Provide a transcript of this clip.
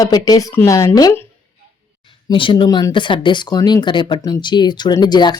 పెట్టేసుకున్నానండి. Machine room అంతా సర్దేసుకొని ఇంకా రేపటి నుంచి చూడండి జిరాక్స్.